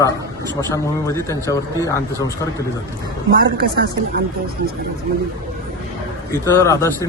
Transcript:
स्मशानभूमीमध्ये त्यांच्यावरती अंत्यसंस्कार केले जातील. मार्ग कसा असेल अंत्यसंस्काराचा म्हणजे? इथं राधाश्री.